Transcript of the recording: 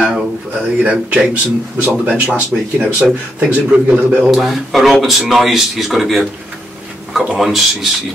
You know, Jameson was on the bench last week, you know, so things improving a little bit all round. Well, Robinson, no, he's going to be a couple of months. He's